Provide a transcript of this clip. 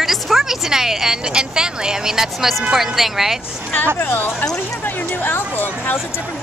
To support me tonight and family. I mean, that's the most important thing, right? Avril, I want to hear about your new album. How's it different?